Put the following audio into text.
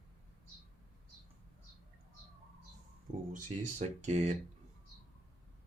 ปู่ศรีสะเกษ